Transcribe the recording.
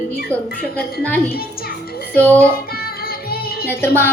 करू शकत नाही. सो नाहीतर मग.